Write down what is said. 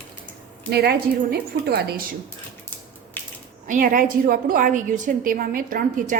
અને રાઈ જીરુંને ફૂટવા દઈશું. અહીંયા રાઈ જીરું આપણું આવી ગયું છે અને તેમાં મેં 3થી 4